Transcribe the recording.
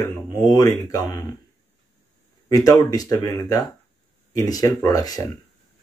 More income without disturbing the initial production.